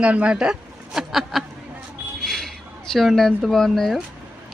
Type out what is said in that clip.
అనమాట. చూడండి ఎంత బాగున్నాయో.